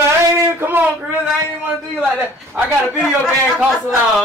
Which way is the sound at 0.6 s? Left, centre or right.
Right.